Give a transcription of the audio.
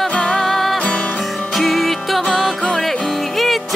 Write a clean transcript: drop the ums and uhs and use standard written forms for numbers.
ばきっともうこれ以